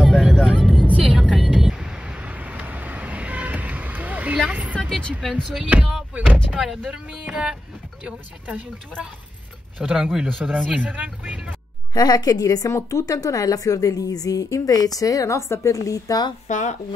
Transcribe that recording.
Va bene, dai. Sì, ok. Tu rilassati, ci penso io, puoi continuare a dormire. Oddio, come si mette la cintura? Sto tranquillo, sto tranquillo. Sì, stai tranquillo. Che dire, siamo tutte Antonella Fiordelisi. Invece la nostra Perlita fa